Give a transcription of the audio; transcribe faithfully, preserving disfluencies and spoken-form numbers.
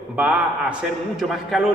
Va a ser mucho más calórico.